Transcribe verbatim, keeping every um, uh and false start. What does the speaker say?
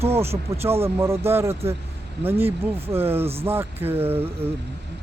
Того, що почали мародерити, на ній був е, знак е, е,